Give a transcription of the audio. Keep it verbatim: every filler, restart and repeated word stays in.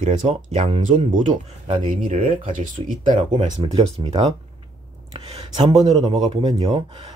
그래서 양손 모두라는 의미를 가질 수 있다라고 말씀을 드렸습니다. 삼 번으로 넘어가 보면요.